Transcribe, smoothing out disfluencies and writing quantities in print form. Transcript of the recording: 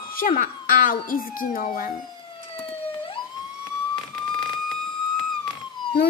Siema. Au, i zginąłem. No.